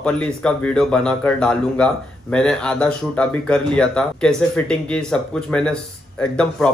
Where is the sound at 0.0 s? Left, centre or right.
Centre.